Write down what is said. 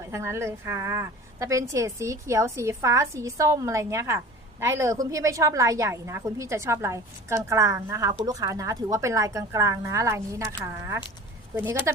ๆทั้งนั้นเลยค่ะ จะเป็นเฉดสีเขียวสีฟ้าสีส้มอะไรเงี้ยค่ะ ได้เลยคุณพี่ไม่ชอบลายใหญ่นะ คุณพี่จะชอบลายกลางๆนะคะ คุณลูกค้านะ ถือว่าเป็นลายกลางๆนะลายนี้นะคะ ตัวนี้ก็จะ